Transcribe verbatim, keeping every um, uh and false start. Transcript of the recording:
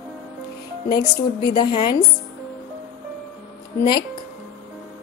Next would be the hands, neck.